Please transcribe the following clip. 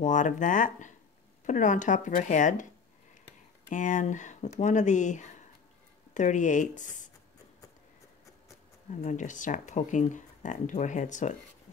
Wad of that, put it on top of her head, and with one of the 38s, I'm going to just start poking that into her head so it